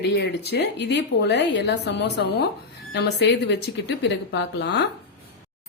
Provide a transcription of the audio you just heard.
Ready ஆயிடுச்சு. இதே போல எல்லா சமோசாவும் நம்ம செய்து வச்சுக்கிட்டு பிறகு பார்க்கலாம்.